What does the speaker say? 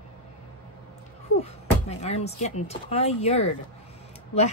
Whew, my arm's getting tired.